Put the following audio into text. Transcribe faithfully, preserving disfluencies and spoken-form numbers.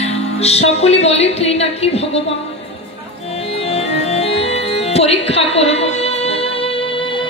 সকলে বলে তুই নাকি ভগবান, পরীক্ষা করব।